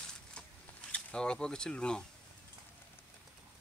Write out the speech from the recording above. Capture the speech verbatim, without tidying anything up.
ଆଉ ଅଳ୍ପ କିଛି ଲୁଣ।